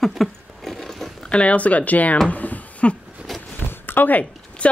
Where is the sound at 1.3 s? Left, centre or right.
Left.